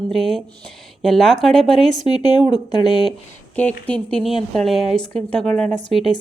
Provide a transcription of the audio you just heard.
ಅಂದರೆ ಎಲ್ಲ ಕಡೆ ಬರೀ ಸ್ವೀಟೇ ಹುಡುಕ್ತಾಳೆ. ಕೇಕ್ ತಿಂತೀನಿ ಅಂತಾಳೆ, ಐಸ್ ಕ್ರೀಮ್ ತಗೊಳ್ಳೋಣ, ಸ್ವೀಟ್ ಐಸ್.